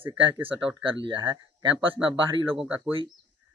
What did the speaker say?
से कह के सॉर्ट आउट कर लिया है। कैंपस में बाहरी लोगों का कोई।